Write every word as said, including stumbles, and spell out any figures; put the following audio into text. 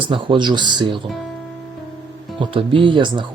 Знаходжу силу. У тобі я знаходжу.